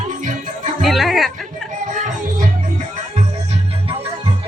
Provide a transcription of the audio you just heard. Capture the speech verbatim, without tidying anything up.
ఇలాగా.